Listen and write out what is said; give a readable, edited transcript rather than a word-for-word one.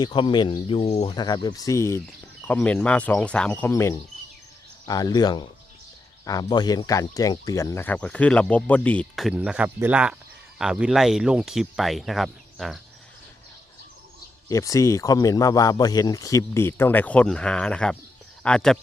คอมเมนต์อยู่นะครับ FC คอมเมนต์มา2-3คอมเมนต์ เรื่อง บ่เห็นการแจ้งเตือนนะครับ ก็คือระบบบ่ดีดขึ้นนะครับ เวลา วิไลลงคลิปไปนะครับ FC คอมเมนต์มาว่าบ่เห็นคลิปดีดต้องได้ค้นหานะครับ อาจจะ